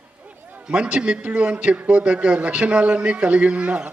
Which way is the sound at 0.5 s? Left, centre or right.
Centre.